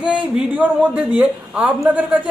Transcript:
এই ভিডিওর মধ্যে দিয়ে আপনাদের কাছে।